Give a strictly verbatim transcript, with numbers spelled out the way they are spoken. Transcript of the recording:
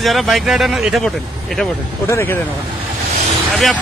যারা bike rider, এটা বটেন, এটা বটেন, ওটা রেখে দেন ওখানে। अभी।